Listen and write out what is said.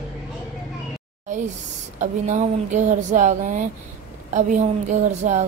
Guys अभी ना हम उनके घर से आ गए हैं, अभी हम उनके घर से आ।